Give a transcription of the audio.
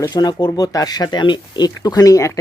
আলোচনা করব। তার সাথে আমি একটুখানি একটা